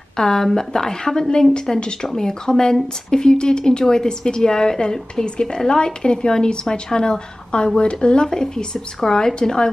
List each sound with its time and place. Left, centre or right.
0.1 s a woman's voice: left
1.8 s a woman's voice: left
8.5 s a woman's voice: left